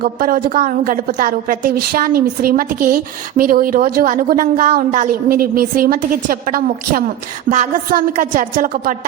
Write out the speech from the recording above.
గొప్ప రోజుగా గడుపుతారు. ప్రతి విషయాన్ని మీ శ్రీమతికి మీరు ఈరోజు అనుగుణంగా ఉండాలి. మీరు మీ శ్రీమతికి చెప్పడం ముఖ్యము. భాగస్వామిక చర్చలకు.